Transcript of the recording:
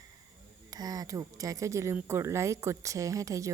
ถ้าถูกใจก็อย่าลืมกดไลค์กดแชร์ให้ไทย